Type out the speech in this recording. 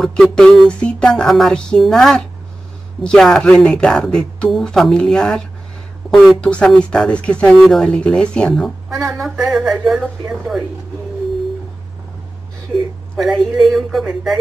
Porque te incitan a marginar y a renegar de tu familiar o de tus amistades que se han ido de la iglesia, ¿no? Bueno, no sé, o sea, yo lo pienso y por ahí leí un comentario.